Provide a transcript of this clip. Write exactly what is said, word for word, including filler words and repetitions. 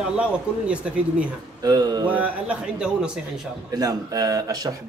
الله وكل يستفيد منها. أه. والأخ عنده نصيحة إن شاء الله. نعم، آه، الشرح.